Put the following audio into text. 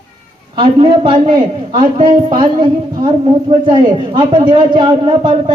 आज्ञा पाळणे, आज्ञा पाळणे ही फार महत्वाचं आहे. आपण देवाची आज्ञा पाळत.